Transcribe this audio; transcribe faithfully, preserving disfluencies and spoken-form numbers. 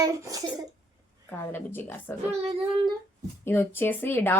కాదులే బుజ్జి, అసలు ఇది వచ్చేసి.